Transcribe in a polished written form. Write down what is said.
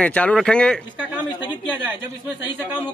चालू रखेंगे। इसका काम स्थगित किया जाए जब इसमें सही से काम।